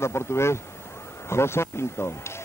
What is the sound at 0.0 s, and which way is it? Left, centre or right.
Speech, left.